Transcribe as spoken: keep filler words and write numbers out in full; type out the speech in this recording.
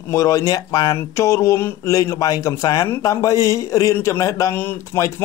មួយរយនាក់បានចូលរួមលេងល្បែងកម្សាន្តដើម្បីរៀនចំណេះដឹងថ្មី។